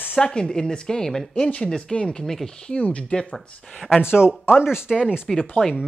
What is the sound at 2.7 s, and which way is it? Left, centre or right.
Speech, left.